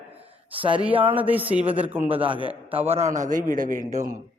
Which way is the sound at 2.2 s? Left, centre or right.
Right.